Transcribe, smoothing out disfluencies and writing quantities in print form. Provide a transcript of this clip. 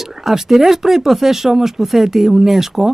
Αυστηρές προϋποθέσεις όμως που θέτει η UNESCO.